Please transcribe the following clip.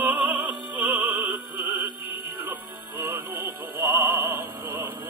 Se fait-il que nos droits?